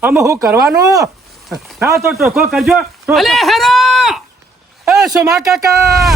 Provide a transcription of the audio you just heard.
આમ હું કરવાનું? ના તો ટોકો કરજો. અલે હેરો. એ સોમા કાકા.